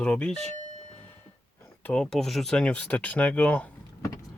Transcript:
Zrobić, to po wrzuceniu wstecznego.